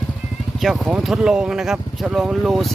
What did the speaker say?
เจ้าของทดลองนะครับทดลองโล